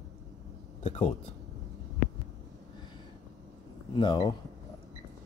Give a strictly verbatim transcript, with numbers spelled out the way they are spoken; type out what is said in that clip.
the code. Now.